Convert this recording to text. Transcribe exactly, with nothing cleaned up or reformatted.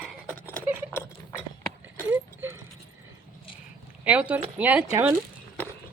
એવું તો ત્યાં જવાનું.